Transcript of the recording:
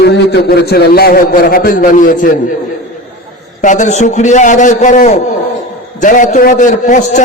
উন্নীত করেছেন, আল্লাহু আকবার, হাফেজ বানিয়েছেন, তাদের শুকরিয়া আদায় করো। যারা তোমাদের পশ্চাৎ।